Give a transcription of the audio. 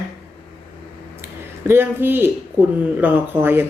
เรื่องที่คุณรอคอยยัง